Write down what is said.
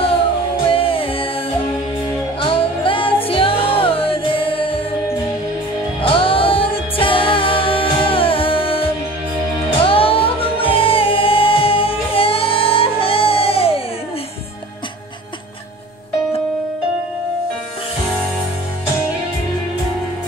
Well, unless you're there all the time, all the way. Yeah.